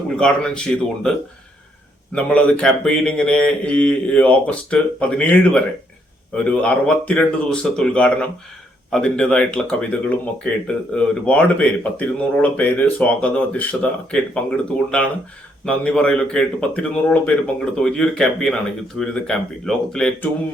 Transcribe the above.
ഉദ്ഘാടനം ചെയ്തുകൊണ്ട് നമ്മളത് ക്യാമ്പയിനിങ്ങനെ ഈ ഓഗസ്റ്റ് 17 വരെ ഒരു 62 ദിവസത്തെ ഉദ്ഘാടനം, അതിന്റെതായിട്ടുള്ള കവിതകളും ഒക്കെ ആയിട്ട് ഒരുപാട് പേര്, 100-200ഓളം പേര് സ്വാഗതം അധ്യക്ഷത ഒക്കെ ആയിട്ട് പങ്കെടുത്തുകൊണ്ടാണ്, നന്ദി പറയലൊക്കെ ആയിട്ട് 100-200ഓളം പേര് പങ്കെടുത്ത വലിയൊരു ക്യാമ്പയിനാണ് യുദ്ധവിരുദ്ധ ക്യാമ്പയിൻ. ലോകത്തിലെ ഏറ്റവും